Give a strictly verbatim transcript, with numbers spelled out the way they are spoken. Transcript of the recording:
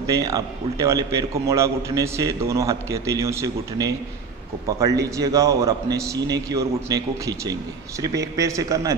दें। अब उल्टे वाले पैर को मोड़ा घुटने से, दोनों हाथ की हथेलियों से घुटने को पकड़ लीजिएगा और अपने सीने की ओर घुटने को खींचेंगे। सिर्फ एक पैर से करना है।